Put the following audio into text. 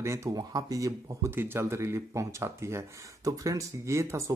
तो वहाँ पे ये बहुत ही जल्द रिलीफ पहुंचाती है। तो फ्रेंड्स ये था।